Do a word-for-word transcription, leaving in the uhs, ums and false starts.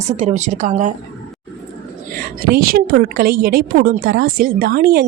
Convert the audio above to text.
தெரிவிச்சிருக்காங்க. ரேஷன் பொருட்களை எடை போடும் தராசில் தானியங்கி.